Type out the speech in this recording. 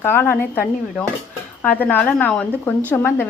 காளானே தண்ணி விடும். அதனால் நான் வந்து கொஞ்சமாக இந்த